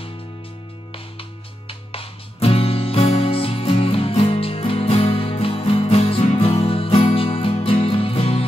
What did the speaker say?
(no speech)